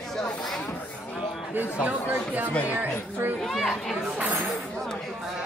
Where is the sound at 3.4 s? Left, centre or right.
Centre.